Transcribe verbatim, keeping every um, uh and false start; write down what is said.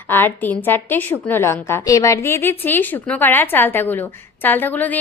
আর তিন চারটে শুকনো লঙ্কা। এবার দিয়ে দিচ্ছি শুকনো করা চালতাগুলো। চালতাগুলো দিয়ে।